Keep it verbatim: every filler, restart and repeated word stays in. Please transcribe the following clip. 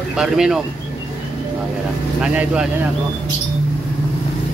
Baru diminum. Oh, ya. Nanya itu aja ya aku.